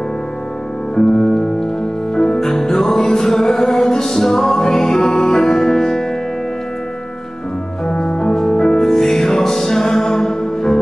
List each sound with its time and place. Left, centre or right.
0.9 s music: centre
7.8 s music: centre